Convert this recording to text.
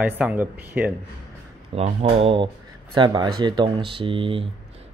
来上个片，然后再把一些东西。